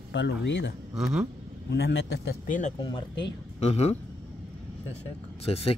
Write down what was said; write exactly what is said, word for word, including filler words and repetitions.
Palo vida. Ajá. Una mete esta espina con martillo. Ajá. Se seca. Se seca.